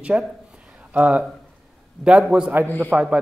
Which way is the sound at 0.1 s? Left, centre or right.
Centre.